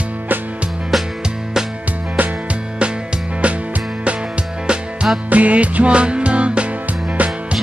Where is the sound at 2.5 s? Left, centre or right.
Right.